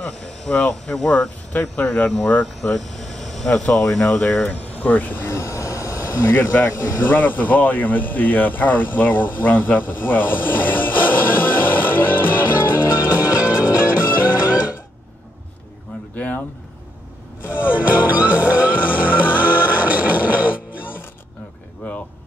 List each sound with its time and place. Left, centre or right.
0.0 s speech: centre
1.8 s speech: left
2.4 s speech: centre
4.5 s speech: left
5.2 s speech: left
13.2 s music: centre
17.5 s music: right